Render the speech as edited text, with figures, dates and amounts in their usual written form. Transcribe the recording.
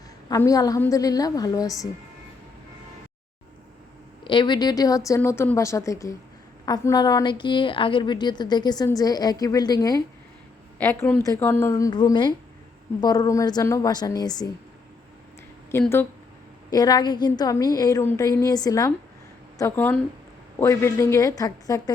আমি আলহামদুলিল্লাহ ভালো আছি। এই ভিডিওটি হচ্ছে নতুন বাসা থেকে। আপনারা অনেকেই আগের ভিডিওতে দেখেছেন যে একই বিল্ডিংয়ে এক রুম থেকে অন্য রুমে বড় রুমের জন্য বাসা নিয়েছি, কিন্তু এর আগে কিন্তু আমি এই রুমটাই নিয়েছিলাম। তখন ওই বিল্ডিংয়ে থাকতে থাকতে।